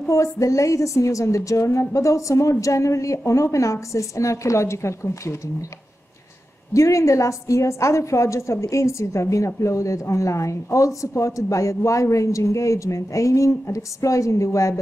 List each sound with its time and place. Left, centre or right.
0.1 s speech: left
6.7 s speech: left